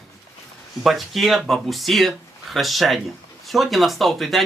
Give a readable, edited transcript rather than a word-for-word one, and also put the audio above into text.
Батьки, бабусі, хрещені. Сьогодні настав той день.